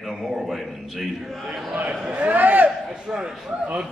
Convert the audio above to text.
No more Waylons either. That's right.